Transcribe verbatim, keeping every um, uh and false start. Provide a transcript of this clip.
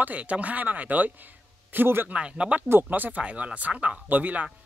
Có thể trong hai ba ngày tới thì vụ việc này nó bắt buộc nó sẽ phải gọi là sáng tỏ, bởi vì là.